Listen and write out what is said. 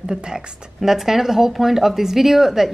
the text. And that's kind of the whole point of this video, that